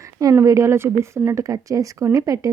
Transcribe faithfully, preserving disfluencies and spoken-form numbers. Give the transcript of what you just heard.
నేను వీడియోలో చూపిస్తున్నట్టు కట్ చేసుకొని పెట్టే.